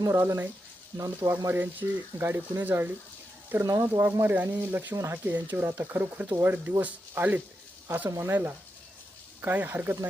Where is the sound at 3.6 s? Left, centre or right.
Right.